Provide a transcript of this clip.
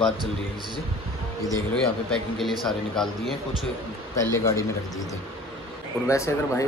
बात चल रही है किसी से। ये देख लो यहाँ पे पैकिंग के लिए सारे निकाल दिए, कुछ पहले गाड़ी में रख दिए थे। और वैसे अगर भाई।